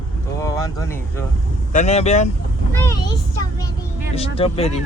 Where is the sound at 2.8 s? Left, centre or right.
Centre.